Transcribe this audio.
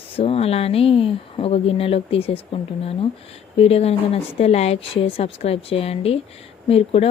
So అలానే ఒక గిన్నెలోకి తీసేసుకుంటున్నాను. వీడియో కనుక నచ్చితే like, share, subscribe చేయండి. మీరు కూడా.